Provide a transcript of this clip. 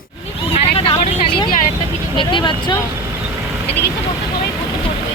আরেকটা করো চালিয়ে দিয়ে আরেকটা ভিডিও। দেখতেই পাচ্ছ। এদিকে এসে বসে, সবাই বসে পড়বে।